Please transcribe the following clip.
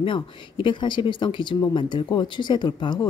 241선 기준봉 만들고 추세 돌파 후